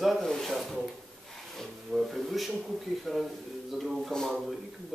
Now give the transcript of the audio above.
Участвовал в предыдущем кубке за другую команду и как бы.